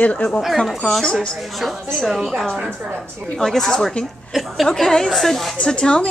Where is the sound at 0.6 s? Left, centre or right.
Centre.